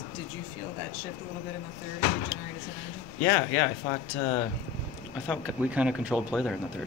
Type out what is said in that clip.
Did you feel that shift a little bit in the third as you generated some energy? Yeah. I thought we kind of controlled play there in the third.